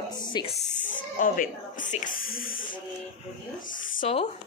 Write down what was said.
Six of it. Six. So.